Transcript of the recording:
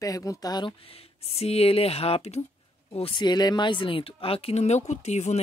Perguntaram se ele é rápido ou se ele é mais lento. Aqui no meu cultivo, né?